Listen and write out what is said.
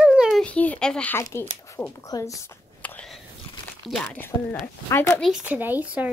I don't know if you've ever had these before because, yeah, I just want to know. I got these today, so.